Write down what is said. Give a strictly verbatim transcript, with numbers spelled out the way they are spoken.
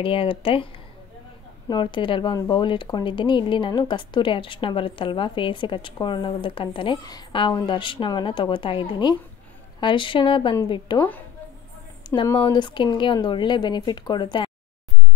ರೆಡಿಯಾಗುತ್ತೆ. ನೋಡ್ತಿದ್ರಲ್ವ, ಒಂದು ಬೌಲ್ ಇಟ್ಕೊಂಡಿದ್ದೀನಿ. ಇಲ್ಲಿ ನಾನು ಕಸ್ತೂರಿ ಅರಿಶಿನ ಬರುತ್ತಲ್ವ ಫೇಸಿಗೆ ಹಚ್ಕೊಳ್ಳೋದಕ್ಕಂತಲೇ ಆ ಒಂದು ಅರಿಶಿಣವನ್ನು ತಗೋತಾ ಇದ್ದೀನಿ. ಅರಿಶಿಣ ಬಂದುಬಿಟ್ಟು ನಮ್ಮ ಒಂದು ಸ್ಕಿನ್ಗೆ ಒಂದು ಒಳ್ಳೆ ಬೆನಿಫಿಟ್ ಕೊಡುತ್ತೆ.